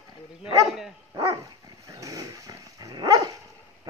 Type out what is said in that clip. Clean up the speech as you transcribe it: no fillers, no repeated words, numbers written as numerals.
Original.